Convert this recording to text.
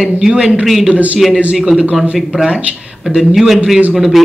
A new entry into the cn is equal to config branch, but the new entry is going to be